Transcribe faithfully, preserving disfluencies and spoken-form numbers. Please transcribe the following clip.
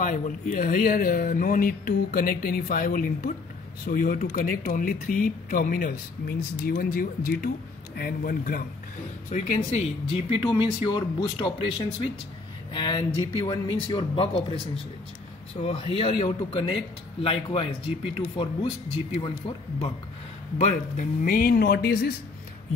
Five volt. Here uh, no need to connect any five volt input. So you have to connect only three terminals, means G one, G, G two and one ground. So you can see G P two means your boost operation switch and G P one means your buck operation switch. So here you have to connect likewise G P two for boost, G P one for buck. But the main notice is